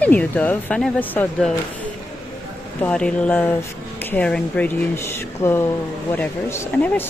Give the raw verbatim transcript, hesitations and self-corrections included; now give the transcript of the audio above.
The new Dove. I never saw Dove Body Love Care and Radiance Glow whatever. I never